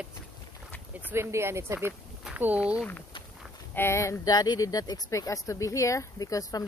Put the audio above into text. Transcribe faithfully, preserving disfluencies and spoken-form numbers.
It's windy and it's a bit cold. And Daddy did not expect us to be here because from